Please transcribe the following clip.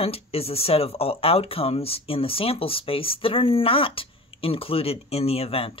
Is a set of all outcomes in the sample space that are not included in the event.